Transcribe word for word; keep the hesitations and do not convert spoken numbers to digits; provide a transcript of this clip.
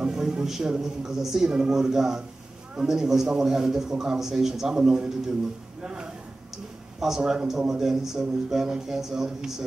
I'm grateful he shared it with him because I see it in the Word of God. But many of us don't want to have the difficult conversations. I'm anointed to do it. Apostle Rackham told my dad, he said when he was battling cancer, he said,